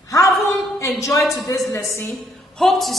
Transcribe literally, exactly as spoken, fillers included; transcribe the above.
Haven't enjoyed today's lesson. Hope to